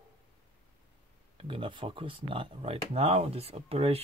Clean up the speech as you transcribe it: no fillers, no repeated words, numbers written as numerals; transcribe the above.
I'm gonna focus not right now this operation.